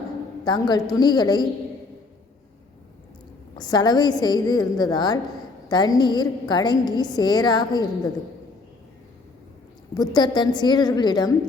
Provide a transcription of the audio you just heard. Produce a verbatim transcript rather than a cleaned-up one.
தங்கள் துணிகளை சலவை செய்து இருந்ததால் தண்ணீர் கலங்கி சேறாக இருந்தது. புத்தர் தன் சீடர்களிடம்.